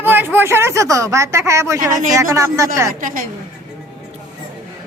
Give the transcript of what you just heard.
বসে রয়েছে তো, ভাতটা খায় বসে রয়েছে, এখন আপনারটা। খাইবো।